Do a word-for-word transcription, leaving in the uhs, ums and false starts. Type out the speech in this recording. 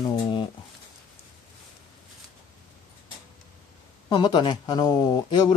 のー、まあ、またね、あのー、エアブラ